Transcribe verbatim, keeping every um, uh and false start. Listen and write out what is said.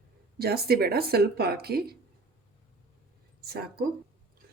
ಜಾಸ್ತಿ ಬೇಡ, ಸ್ವಲ್ಪ ಹಾಕಿ ಸಾಕು.